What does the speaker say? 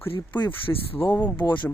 Укріпившись Словом Божим.